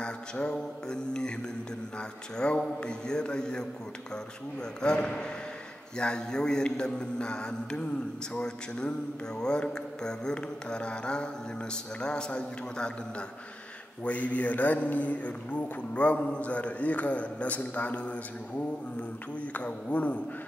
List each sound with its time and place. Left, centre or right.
0.0 s mantra: centre
4.8 s mantra: centre
14.0 s a man's voice: left
19.5 s a man's voice: left